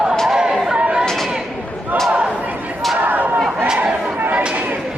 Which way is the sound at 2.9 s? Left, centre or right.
Right.